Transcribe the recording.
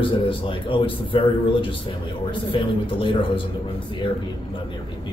It as like, oh, it's the very religious family, or it's the family with the lederhosen that runs the Airbnb, not the Airbnb,